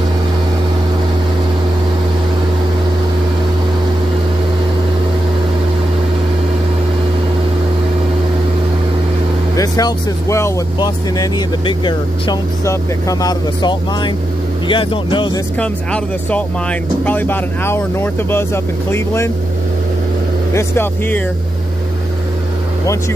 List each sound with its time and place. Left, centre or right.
9.6 s speech: centre
15.6 s speech: centre
20.5 s speech: centre